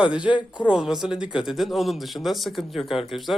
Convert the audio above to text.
Sadece kuru olmasına dikkat edin. Onun dışında sıkıntı yok arkadaşlar.